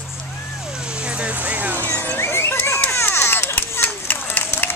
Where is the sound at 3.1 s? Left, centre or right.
Left.